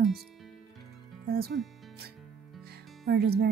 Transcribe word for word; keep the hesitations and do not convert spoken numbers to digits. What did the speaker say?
For this one. We're just very